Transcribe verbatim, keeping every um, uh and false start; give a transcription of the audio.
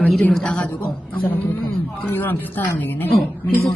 이름을 이름 따가지고? 어, 그 사람 동판. 음, 그럼 이거랑 비슷한 얘기네. 어, 비슷.